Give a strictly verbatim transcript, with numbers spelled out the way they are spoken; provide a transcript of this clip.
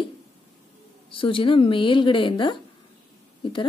ಸೂಜಿನ ಮೇಲ್ಗಡೆಯಿಂದ ಈ ತರ.